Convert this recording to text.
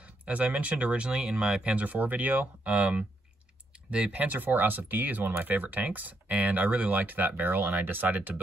As I mentioned originally in my Panzer IV video, the Panzer IV Ausf D is one of my favorite tanks, and I really liked that barrel, and I decided to